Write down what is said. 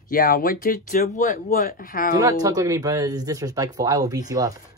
Yeah, what, how? Do not talk like me, but it is disrespectful. I will beat you up.